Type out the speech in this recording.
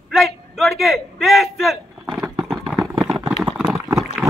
Flight Dodke station.